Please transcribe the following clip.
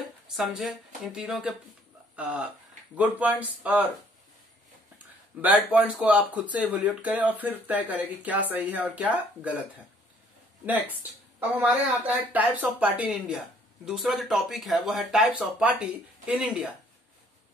समझे, इन तीनों के गुड पॉइंट्स और बैड पॉइंट्स को आप खुद से इवैल्यूएट करें और फिर तय करें कि क्या सही है और क्या गलत है। नेक्स्ट, अब हमारे यहाँ आता है types of party in India. दूसरा जो टॉपिक है वो है types of party in India.